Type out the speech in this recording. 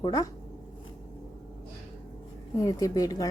ಕೂಡ ಈ ರೀತಿ ಬೀಡ್ಗಳನ್ನ.